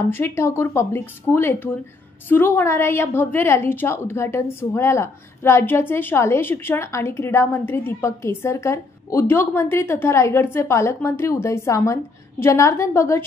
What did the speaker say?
Ramsheth Thakur public school येथून सुरू होणाऱ्या या भव्य रॅलीच्या उद्घाटन सोहळ्याला राज्याचे शालेय शिक्षण आणि क्रीडा मंत्री दीपक केसरकर, उद्योगमंत्री तथा रायगडचे पालकमंत्री उदय सामंत, जनार्दन भगत.